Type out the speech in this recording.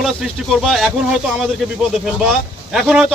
সৃষ্টি করবা, এখন হয়তো আমাদেরকে বিপদে ফেলবা, এখন হয়তো।